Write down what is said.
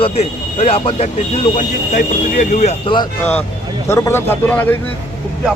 जाते, तरी आपण त्या तेथील लोकांची काही प्रतिक्रिया घेऊया. चला, सर्वप्रथम सातोरा नागरिक तुमची.